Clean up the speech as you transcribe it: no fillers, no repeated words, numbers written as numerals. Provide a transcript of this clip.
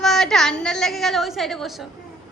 ঠান্ডা লেগে গেল, ওই সাইডে বসো।